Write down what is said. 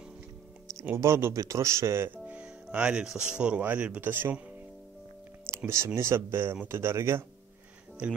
وبرضه بترش عالي الفوسفور وعالي البوتاسيوم بس بنسب متدرجة.